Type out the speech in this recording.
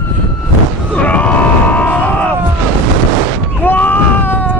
うわー。